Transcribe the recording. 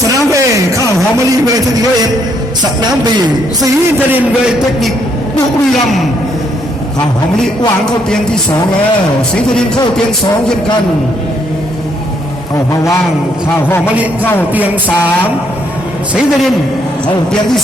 สนามเอข้าวหอมมะลิวิทยาลัยเทคนิคร้อยเอ็ดสนามบีศรีอินทนินวิทยาลัยเทคนิคบุรีรัมย์ ข้าวหอมมะลิวางเข้าเตียงที่สองแล้วศรีอินทนินเข้าเตียงสองเช่นกัน เข้ามาวางข้าวหอมมะลิเข้าเตียงสาม ศรีอินทนินเข้าเตียงที่